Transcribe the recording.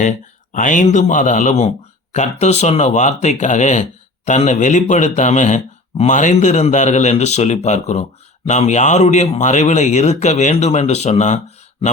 5 மாத அளவும் கர்த்தர் சொன்ன வார்த்தைக்காக தன்னை வெளிப்படுத்தாம மறைந்திருந்தார்கள் என்று சொல்லி பார்க்கிறோம். நாம் யாருடைய மறைவில் இருக்க வேண்டும் என்று சொன்னால்,